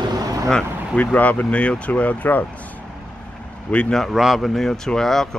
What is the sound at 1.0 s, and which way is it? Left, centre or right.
Speech, left.